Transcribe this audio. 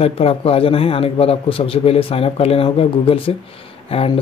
Site पर आपको आ जाना है। आने के बाद आपको सबसे पहले साइन अप कर लेना होगा गूगल से। एंड।